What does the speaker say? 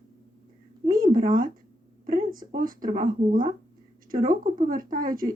Мій брат, принц острова Гула, щороку повертаючись.